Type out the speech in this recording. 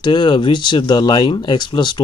Which the line x plus 2.